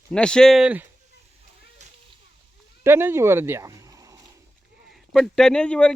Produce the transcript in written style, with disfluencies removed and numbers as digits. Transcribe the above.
नसेल टनेजवर द्या, पण टनेजवर.